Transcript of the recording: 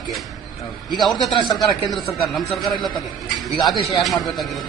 ಈಗ ಅವ್ರದ್ದೇ ತಾನೇ ಸರ್ಕಾರ, ಕೇಂದ್ರ ಸರ್ಕಾರ, ನಮ್ಮ ಸರ್ಕಾರ ಇಲ್ಲ ತಾನೆ. ಈಗ ಆದೇಶ ಯಾರು ಮಾಡಬೇಕಾಗಿರೋದು?